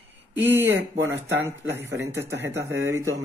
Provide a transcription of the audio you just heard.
Y bueno, están las diferentes tarjetas de débito.